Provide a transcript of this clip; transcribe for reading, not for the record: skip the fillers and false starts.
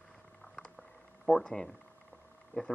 14. If the